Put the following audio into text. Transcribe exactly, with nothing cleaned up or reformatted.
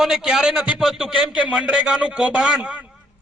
ક્યારે નથી પહોંચતું, કેમ કે મનરેગાનું કૌભાંડ.